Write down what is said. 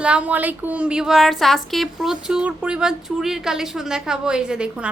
আসসালামু আলাইকুম ভিউয়ার্স, আজকে প্রচুর পরিমাণ চুড়ির কালেকশন দেখাবো। এই যে দেখুন।